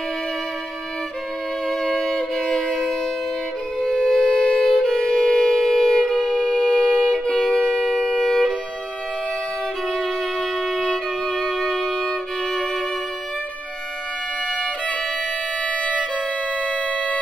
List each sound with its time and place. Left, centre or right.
1.7 s music: centre
3.8 s shofar: centre
4.6 s violin: centre
6.0 s music: centre
7.2 s wind instrument: left
8.2 s music: centre
11.2 s violin: centre
15.6 s music: left
16.6 s siren: left